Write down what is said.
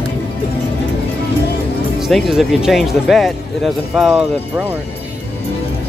Stinks is if you change the bet, it doesn't follow the pro.